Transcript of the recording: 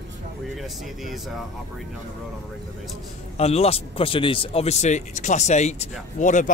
where you're going to see these operating on the road on a regular basis. And the last question is, obviously it's Class 8. Yeah. What about